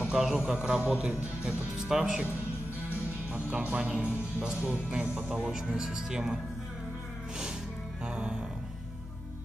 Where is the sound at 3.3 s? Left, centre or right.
Right.